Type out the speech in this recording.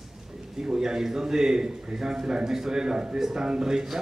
Digo, y ahí es donde precisamente la misma historia del arte es tan rica.